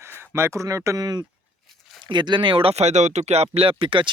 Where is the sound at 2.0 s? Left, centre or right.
Right.